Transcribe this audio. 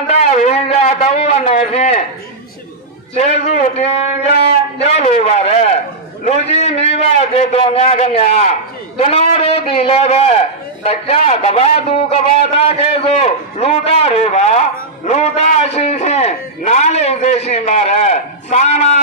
သား ရိုဟင်ဂျာတစ်ဦးအနေဖြင့် ကျေးဇူးတင်ကြောင်း ပြောလိုပါတယ်။ လူကြီးမိဘပြည်သူများခင်ဗျာ၊ ကျွန်တော်တို့သည်လည်းပဲ တခြားကမ္ဘာသူကမ္ဘာသားကဲ့သို့ လူသားတွေပါ။ လူသားအချင်းချင်း နားလည်စေချင်ပါတယ်။ စာနာ